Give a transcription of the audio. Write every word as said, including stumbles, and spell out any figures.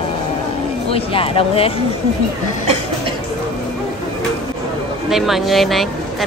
Ui dạ, đông thế. Đây mọi người này.